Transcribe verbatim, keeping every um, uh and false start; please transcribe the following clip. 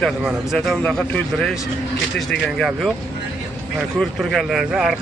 Mana bizada unaqa to'ldirish, ketish degan gap yo'q. Mana ko'rib turganlaringizdek.